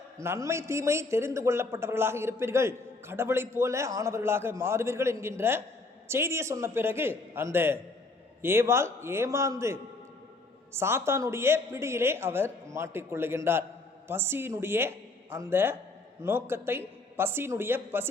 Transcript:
நன்மை தீமை தெரிந்து கொள்ளப்பட்டவர்களாக இருப்பீர்கள், கடவுளைப் போல ஆனவர்களாக மாறுவீர்கள் என்கின்ற செய்தியை சொன்ன பிறகு அந்த ஏவாள் ஏமாந்து சாத்தானுடைய பிடியிலே அவர் மாட்டிக்கொள்ளுகின்றார். பசியினுடைய அந்த நோக்கத்தை, பசியினுடைய பசி.